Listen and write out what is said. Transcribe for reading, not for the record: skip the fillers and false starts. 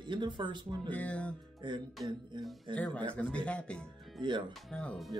End of the first one. Yeah. And everybody's gonna be happy. Yeah. No.